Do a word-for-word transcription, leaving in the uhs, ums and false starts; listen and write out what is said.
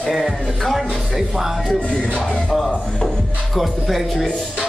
And the Cardinals, they fine too, Uh, of course, the Patriots.